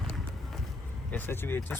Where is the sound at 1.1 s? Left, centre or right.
Centre.